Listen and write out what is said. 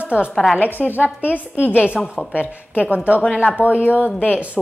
Para Alexis Raptis y Jason Hopper, que contó con el apoyo de su